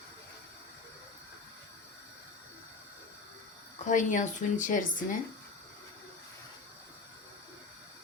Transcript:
Kaynayan suyun içerisine.